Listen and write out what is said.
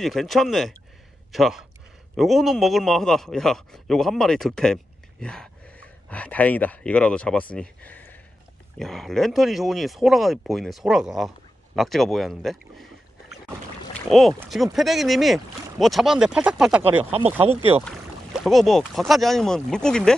괜찮네. 자, 요거는 먹을만하다. 야, 요거 한 마리 득템. 야, 아, 다행이다. 이거라도 잡았으니. 야, 랜턴이 좋으니 소라가 보이네. 소라가. 낙지가 보여야 하는데. 지금 패대기님이 뭐 잡았는데 팔딱팔딱거려. 한번 가볼게요. 저거 뭐 바가지 아니면 물고기인데?